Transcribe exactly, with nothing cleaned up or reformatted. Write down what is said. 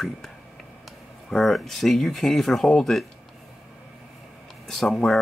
Creep. Where, see, you can't even hold it somewhere.